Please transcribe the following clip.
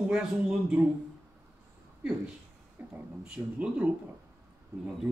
És um Landru. E eu disse, epá, não me chames Landru, pá. O Landru.